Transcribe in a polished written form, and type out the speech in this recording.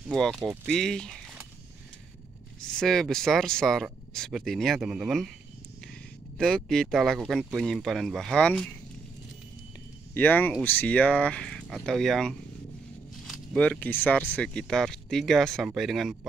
Buah kopi sebesar seperti ini ya teman-teman. Itu kita lakukan penyimpanan bahan yang usia atau yang berkisar sekitar 3 sampai dengan 4.